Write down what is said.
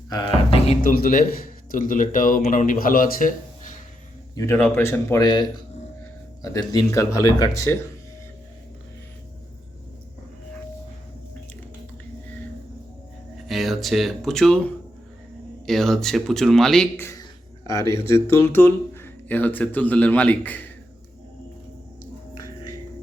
আর দেখি তুলতুলেরটাও মোটামুটি ভালো আছে। ইউটার অপারেশন পরে তাদের দিনকাল ভালোই কাটছে। এ হচ্ছে পুচু, এ হচ্ছে পুচুর মালিক, আর এ হচ্ছে তুলতুল, এ হচ্ছে তুলতুলের মালিক।